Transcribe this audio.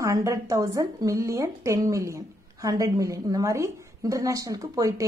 100,000, million, 10 million, 100 million, இந்த மாதிரி இன்டர்நேஷ்னலுக்கு போயிட்டே.